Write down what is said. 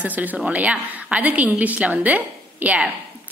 சொல்லி சொல்லுவோம் இல்லையா? அதுக்கு இங்கிலீஷ்ல வந்து ஏர்.